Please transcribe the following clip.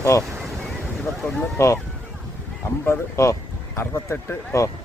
21 50 68.